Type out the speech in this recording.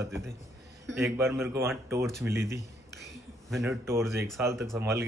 आते थे। एक बार मेरे को वहाँ टॉर्च मिली थी, मैंने टॉर्च एक साल तक संभाल।